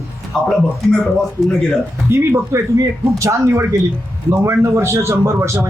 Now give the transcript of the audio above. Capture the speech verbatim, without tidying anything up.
आपला भक्तिमय प्रवास पूर्ण केला. ही मी बघतोय, तुम्ही एक खूप छान निवड केली, नव्याण्णव वर्ष, शंभर वर्ष.